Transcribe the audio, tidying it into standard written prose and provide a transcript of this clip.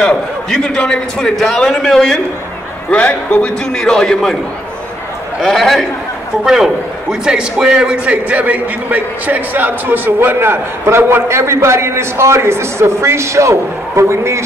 You can donate between $1 and a million, right? But we do need all your money. All right? For real. We take Square, we take debit. You can make checks out to us and whatnot. But I want everybody in this audience, this is a free show, but we need